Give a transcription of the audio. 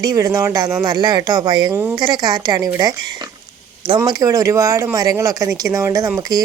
വിടുന്നതുകൊണ്ടാണോ നല്ല കേട്ടോ, ഭയങ്കര കാറ്റാണിവിടെ. നമുക്കിവിടെ ഒരുപാട് മരങ്ങളൊക്കെ നിൽക്കുന്നതുകൊണ്ട് നമുക്ക് ഈ